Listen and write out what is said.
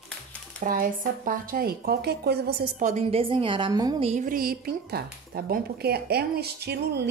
Pra essa parte aí. Qualquer coisa vocês podem desenhar à mão livre e pintar, tá bom? Porque é um estilo